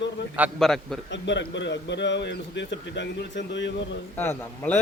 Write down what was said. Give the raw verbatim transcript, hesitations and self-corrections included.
Akbar Akbar. Akbar Akbar Akbar രേണുസുധിയെ septic ടാങ്കിൽ വിളിച്ച് എന്തോ ചെയ്യുന്ന പറഞ്ഞത്? ആ, നമ്മള്.